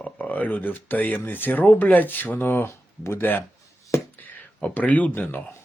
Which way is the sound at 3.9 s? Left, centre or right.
Left.